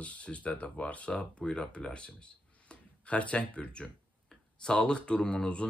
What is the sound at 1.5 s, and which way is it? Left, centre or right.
Speech, left.